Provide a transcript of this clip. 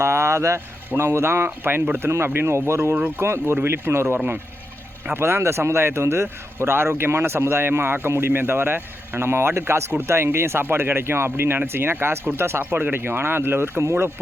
போடாத உணவு தான் பயன்படுத்தணும் அப்படின்னு ஒவ்வொருவருக்கும் ஒரு விழிப்புணர்வு வரணும். அப்போ தான் அந்த சமுதாயத்தை வந்து ஒரு ஆரோக்கியமான சமுதாயமாக ஆக்க முடியுமே தவிர, நம்ம பாட்டுக்கு காசு கொடுத்தா எங்கேயும் சாப்பாடு கிடைக்கும் அப்படின்னு நினச்சிங்கன்னா காசு கொடுத்தா சாப்பாடு கிடைக்கும். ஆனால் அதில் இருக்க.